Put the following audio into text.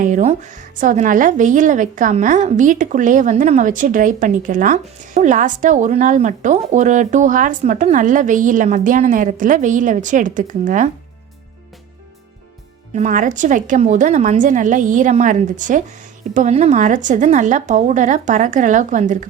ஆயிரும். ஸோ அதனால் வெயிலில் வைக்காமல் வீட்டுக்குள்ளேயே வந்து நம்ம வச்சு ட்ரை பண்ணிக்கலாம். லாஸ்ட்டாக ஒரு நாள் மட்டும் ஒரு 2 ஹார்ஸ் மட்டும் நல்லா வெயிலில் மத்தியான நேரத்தில் வெயிலில் வச்சு எடுத்துக்குங்க. நம்ம அரைச்சி வைக்கும் போது அந்த மஞ்சள் நல்லா ஈரமாக இருந்துச்சு. இப்போ வந்து நம்ம அரைச்சது நல்லா பவுடராக பறக்கிற அளவுக்கு வந்திருக்கு.